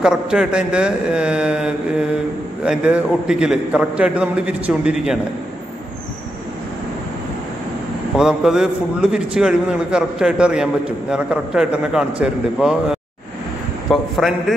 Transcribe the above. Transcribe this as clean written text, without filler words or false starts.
കറക്റ്റായിട്ട് അതിന്റെ ഒട്ടിക്കൽ കറക്റ്റായിട്ട് നമ്മൾ വിരിച്ചുകൊണ്ടിരിക്കുകയാണ്. അപ്പോൾ നമുക്കത് ഫുള്ള് വിരിച്ച് കഴിയുമ്പോൾ നിങ്ങൾക്ക് കറക്റ്റായിട്ട് അറിയാൻ പറ്റും. ഞാൻ കറക്റ്റായിട്ട് തന്നെ കാണിച്ചു തരുന്നുണ്ട്. ഇപ്പോൾ ഫ്രണ്ട്.